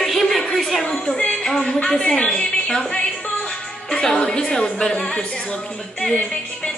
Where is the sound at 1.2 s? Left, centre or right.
Left.